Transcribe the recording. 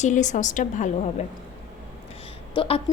Chilli সসটা ভালো হবে। তো আপনি।